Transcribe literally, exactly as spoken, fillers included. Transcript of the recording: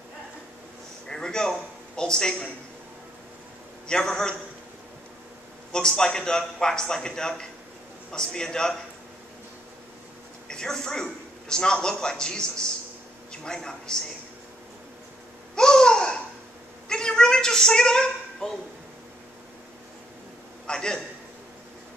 Here we go. Bold statement. You ever heard, looks like a duck, quacks like a duck, must be a duck? If your fruit does not look like Jesus, you might not be saved. Oh, did he really just say that? Oh. I did.